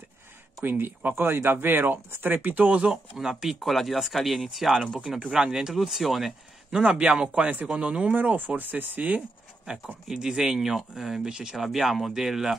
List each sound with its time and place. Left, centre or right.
0.7 s speech: right
2.5 s a man's voice: right
3.2 s speech: centre
6.7 s a man's voice: centre
8.1 s speech: right
10.1 s speech: centre